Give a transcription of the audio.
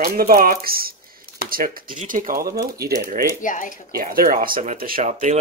From the box, did you take all of them out? You did, right? Yeah, I took all. Yeah, they're awesome at the shop. They